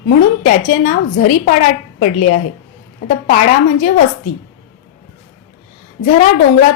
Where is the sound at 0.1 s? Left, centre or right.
Left.